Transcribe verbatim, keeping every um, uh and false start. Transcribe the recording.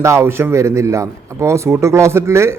ആവശ്യം വരുന്നില്ല. അപ്പോൾ സൂട്ട് ക്ലോസറ്റിൽ.